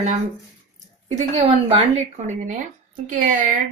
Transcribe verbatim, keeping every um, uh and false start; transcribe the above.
ಇದಕ್ಕೆ ಒಂದು ಬಾಣಲಿ ಇಟ್ಕೊಂಡಿದ್ದೀನಿ. ಇದಕ್ಕೆ ಎರಡು.